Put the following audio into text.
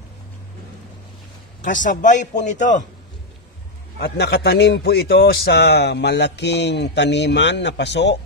Kasabay po nito at nakatanim po ito sa malaking taniman na paso.